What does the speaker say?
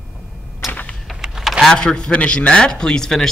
After finishing that, please finish